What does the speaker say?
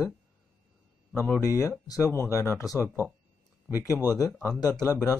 நம்மளுடைய சிவப்பு காயின் அட்ரஸும் வைப்போம். வைக்கும்போது அந்த இடத்துல பினான்ஸ்.